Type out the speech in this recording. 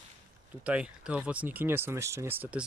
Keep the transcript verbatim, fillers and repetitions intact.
Tutaj te owocniki nie są jeszcze niestety.